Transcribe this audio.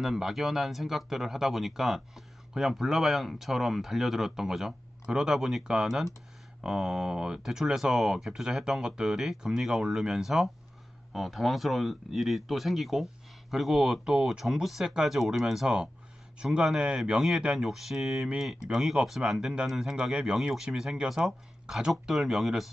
막연한 생각들을 하다 보니까 그냥 불나방처럼 달려들었던 거죠. 그러다 보니까는 대출 내서 갭투자 했던 것들이 금리가 오르면서 당황스러운 일이 또 생기고, 그리고 또 종부세까지 오르면서 중간에 명의에 대한 욕심이, 명의가 없으면 안 된다는 생각에 명의 욕심이 생겨서 가족들 명의를